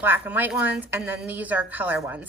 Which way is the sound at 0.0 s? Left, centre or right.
Centre.